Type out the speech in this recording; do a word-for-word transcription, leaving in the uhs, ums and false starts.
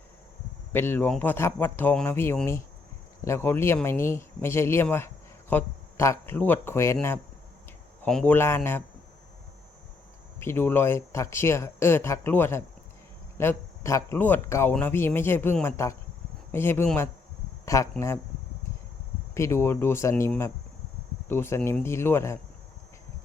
เป็นหลวงพ่อทับวัดทองนะพี่องค์นี้ แล้วเขาเลี่ยมไอ้นี้ ไม่ใช่เลี่ยมวะเขาถักลวดแขวนนะครับ ของโบราณนะครับ พี่ดูรอยถักเชือกเออถักลวดครับ แล้วถักลวดเก่านะพี่ไม่ใช่เพิ่งมาถัก ไม่ใช่เพิ่งมาถักนะครับ พี่ดูดูสนิมครับ ดูสนิมที่ลวดครับ